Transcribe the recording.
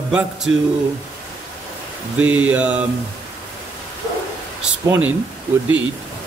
Back to the spawning we did.